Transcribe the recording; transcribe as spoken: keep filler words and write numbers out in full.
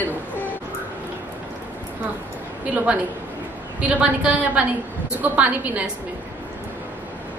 दो। हाँ P low पानी, पी लो पानी। कहाँ है पानी? उसको पानी पीना है इसमें।